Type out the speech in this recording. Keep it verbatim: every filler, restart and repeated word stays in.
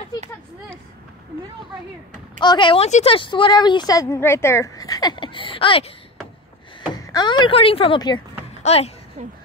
Once you touch this, the middle right here. Okay, once you touch whatever he said right there. Alright. I'm recording from up here. Okay.